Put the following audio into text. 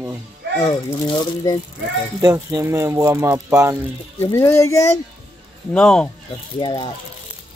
Oh, you want me to open it then? Okay. Déjeme voy a pan. You want me to again? No. Oh, shut up.